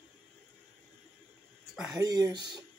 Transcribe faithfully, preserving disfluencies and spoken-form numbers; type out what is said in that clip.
Ahí es.